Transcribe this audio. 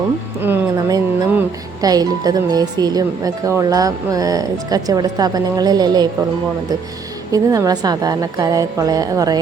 നമ്മൾ എന്നും ടൈലിട്ടതും AC-യിലും ഒക്കെ ഉള്ള കച്ചവട സ്ഥാപനങ്ങളിലല്ലേ ഇപ്പോഴും പോണത്. ഇത് നമ്മളെ സാധാരണക്കാരായ കുറേ.